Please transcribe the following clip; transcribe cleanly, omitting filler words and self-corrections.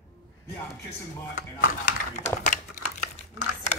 Yeah, I'm kissing butt and I'm not.